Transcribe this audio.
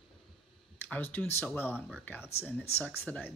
I was doing so well on workouts, and it sucks that I